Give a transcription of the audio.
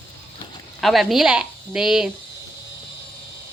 เอาแบบนี้แหละ ดี